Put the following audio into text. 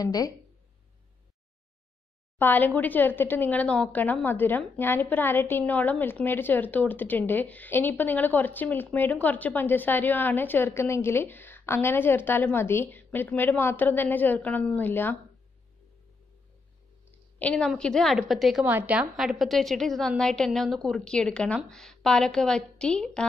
പാലും കൂടി ചേർത്തിട്ട് നിങ്ങൾ നോക്കണം മധുരം. ഞാനിപ്പോൾ ഒരു അര ടിന്നോളം മിൽക്ക് മെയ്ഡ് ചേർത്ത് കൊടുത്തിട്ടുണ്ട്. ഇനിയിപ്പോൾ നിങ്ങൾ കുറച്ച് മിൽക്ക് മെയ്ഡും കുറച്ച് പഞ്ചസാരയും ആണ് ചേർക്കുന്നെങ്കിൽ അങ്ങനെ ചേർത്താലും മതി. മിൽക്ക് മെയ്ഡ് മാത്രം തന്നെ ചേർക്കണമെന്നൊന്നുമില്ല. ഇനി നമുക്കിത് അടുപ്പത്തേക്ക് മാറ്റാം. അടുപ്പത്ത് വെച്ചിട്ട് ഇത് നന്നായിട്ട് തന്നെ ഒന്ന് കുറുക്കിയെടുക്കണം. പാലൊക്കെ വറ്റി.